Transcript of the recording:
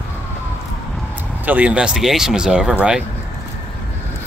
Till the investigation was over, right?